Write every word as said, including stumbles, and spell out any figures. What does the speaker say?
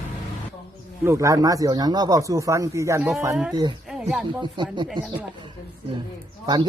ลูกหลานมาเสี่ยวหยังเนาะเว้าสู่ฟังที่ย่านบ่ฝันที่ เออย่านบ่ฝันแต่ยังว่า อืมฝัน.